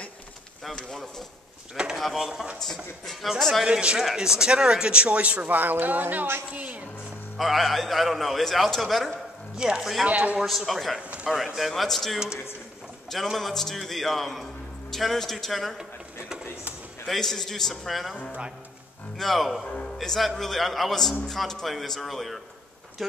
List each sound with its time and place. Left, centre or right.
2.1 s speech: centre
2.6 s a man's voice: centre
3.6 s a woman's voice: centre
7.3 s a man's voice: centre
9.6 s speech: centre
10.0 s speech: right
10.4 s a man's voice: centre
17.1 s a man's voice: centre
19.1 s a man's voice: centre
19.6 s speech: centre
20.0 s a man's voice: centre